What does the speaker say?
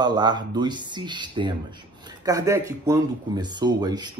Falar dos sistemas. Kardec, quando começou a estudar